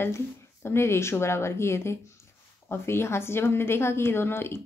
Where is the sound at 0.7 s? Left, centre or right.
Left.